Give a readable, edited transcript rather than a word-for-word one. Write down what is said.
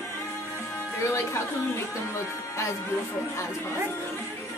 They were like, how can we make them look as beautiful as possible?